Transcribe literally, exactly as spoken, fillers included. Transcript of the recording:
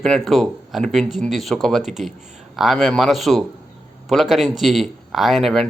చెప్పినట్లు అనిపించింది సుఖవతికి. ఆమె మనస్సు పులకరించి ఆయన వెంట.